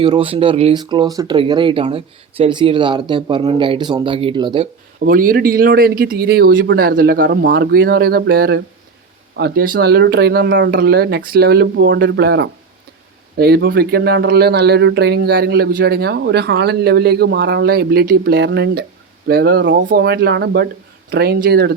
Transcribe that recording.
യൂറോസിന്റെ release close trigger ചെയ്തിട്ടാണ് Chelsea ഒരു താരത്തെ പെർമനന്റ് ആയിട്ട് സ്വന്തമാക്കിയിട്ടുള്ളത്. അപ്പോൾ ഈ ഒരു ഡീലിനോട് എനിക്ക് തീരെ യോജിപ്പുണ്ടായിരുന്നില്ല. കാരണം മാർക്ക് ഗുയി എന്ന് പറയുന്ന പ്ലെയർ അത്യാവശ്യം നല്ലൊരു ട്രെയിനറിന്റെ അണ്ടറിൽ നെക്സ്റ്റ് ലെവലിൽ പോകേണ്ട ഒരു പ്ലെയറാണ്. അതായത് ഇപ്പോൾ ഫ്ലിക്കിന്റെ അണ്ടറിൽ നല്ലൊരു ട്രെയിനിങ് കാര്യങ്ങൾ ലഭിച്ചു കഴിഞ്ഞാൽ ഒരു ഹാളൻ ലെവലിലേക്ക് മാറാനുള്ള ability പ്ലെയറിനുണ്ട്. Player raw ഫോമാറ്റിലാണ്, but train ചെയ്തെടുത്ത.